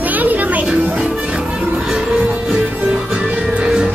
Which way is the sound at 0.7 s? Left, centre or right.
Centre.